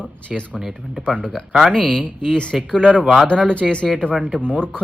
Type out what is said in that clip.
చేసుకునేటువంటి పండుగ. కానీ ఈ సెక్యులర్ వాదనలు చేసేటువంటి మూర్ఖులు.